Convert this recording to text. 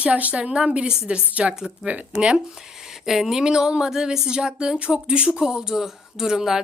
İhtiyaçlarından birisidir sıcaklık ve nem. Nemin olmadığı ve sıcaklığın çok düşük olduğu durumlarda.